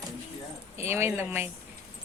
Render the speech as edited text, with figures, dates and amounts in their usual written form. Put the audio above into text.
ఏమైంది అమ్మాయి?